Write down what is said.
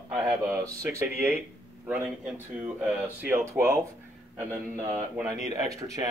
I have a 688 running into a CL12, and then when I need extra